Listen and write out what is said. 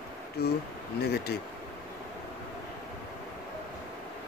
to negative.